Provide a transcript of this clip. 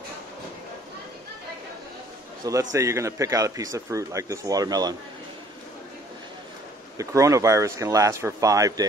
So let's say you're going to pick out a piece of fruit like this watermelon. The coronavirus can last for 5 days.